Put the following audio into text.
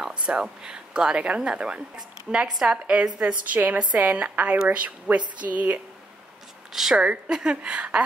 So glad I got another one. Next up is this Jameson Irish whiskey shirt. I